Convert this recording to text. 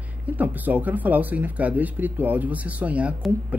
Então, pessoal, eu quero falar o significado espiritual de você sonhar com